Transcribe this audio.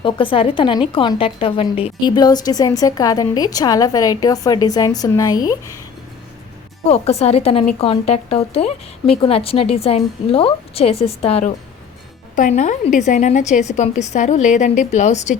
ఒక్కసారి తనని కాంటాక్ట్ అవ్వండి. ఈ బ్లౌజ్ డిజైన్సే కాదండి, చాలా variety of designs ఉన్నాయి. ఒక్కసారి తనని కాంటాక్ట్ అవుతే మీకు నచ్చిన డిజైన్లో చేసిస్తారు. పైన డిజైన్ అయినా చేసి పంపిస్తారు, లేదండి బ్లౌజ్ స్టిచ్.